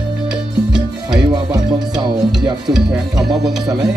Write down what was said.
ไผว่าบ้านเมืองเศร้าอยากจุงแขนเข้ามาเบิ่งสะแล